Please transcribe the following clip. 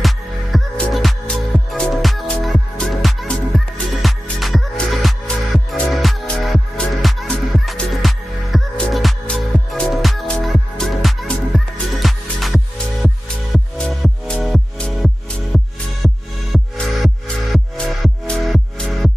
(no speech)